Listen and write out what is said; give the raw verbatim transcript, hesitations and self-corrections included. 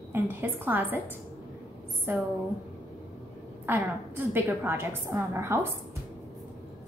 And his closet. So I don't know, just bigger projects around our house.